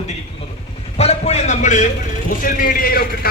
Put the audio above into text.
പലപ്പോഴും നമ്മൾ സോഷ്യൽ മീഡിയയിലൊക്കെ.